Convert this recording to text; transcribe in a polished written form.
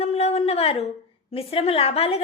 రంగంలో ఉన్నవారు మిశ్రమ లాభాలు.